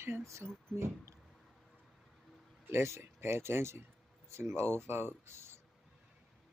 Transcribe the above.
Hands on me. Listen, pay attention to them old folks.